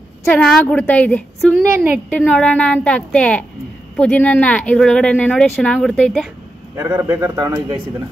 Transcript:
ಚೆನ್ನಾಗಿ ಹುಡ್ತಾ ಇದೆ. ಸುಮ್ಮನೆ ನೆಟ್ಟು ನೋಡೋಣ ಅಂತ ಆಗ್ತೆ ಪುದೀನನ ಇದ್ರೊಳಗಡೆ ನೋಡಿ ಎಷ್ಟು ಚೆನ್ನಾಗಿ ಹುಡ್ತೈತೆ. ಯಾರಿಗಾರ ಬೇಕಾದ್ರೆ ತಗೊಂಡೋಗಿ ಗೈಸ್ ಇದನ್ನ.